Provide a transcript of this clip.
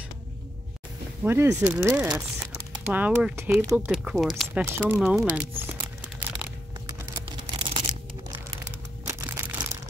What is this? Flower table decor, special moments.